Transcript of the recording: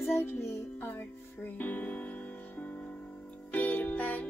Like me are free. Peter Pan.